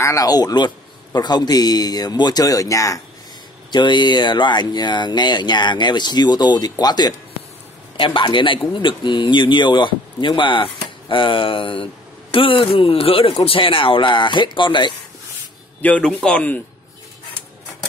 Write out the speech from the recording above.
Là ổn luôn. Còn không thì mua chơi ở nhà, chơi loa nghe ở nhà, nghe về CD ô tô thì quá tuyệt. Em bán cái này cũng được nhiều nhiều rồi, nhưng mà cứ gỡ được con xe nào là hết con đấy. Giờ đúng con.